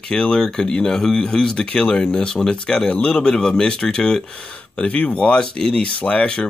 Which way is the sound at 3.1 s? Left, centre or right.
Centre.